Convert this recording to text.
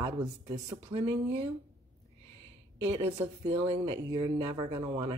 Was disciplining you, it is a feeling that you're never going to want to